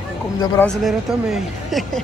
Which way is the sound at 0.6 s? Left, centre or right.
Centre.